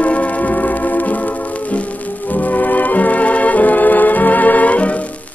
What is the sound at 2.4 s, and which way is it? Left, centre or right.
Music, left.